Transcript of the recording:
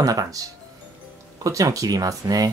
こんな感じ。こっちも切りますね。